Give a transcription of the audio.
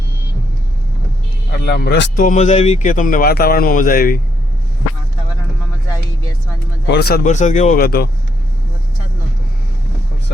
એટલે આમ રસ્તો મજા આવી કે તમને વાતાવરણમાં મજા આવી? વાતાવરણમાં મજા આવી, બેસવાની મજા આવી. વરસાદ બરસાદ કેવો હતો? વરસાદ નતો.